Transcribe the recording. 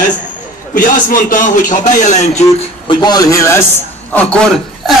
Ugye azt mondta, hogy ha bejelentjük, hogy balhé lesz, akkor